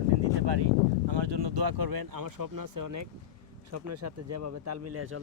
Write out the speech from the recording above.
দিতে পারি। আমার জন্য দোয়া করবেন। আমার স্বপ্ন আছে অনেক, স্বপ্নের সাথে যেভাবে তাল মিলিয়ে চল।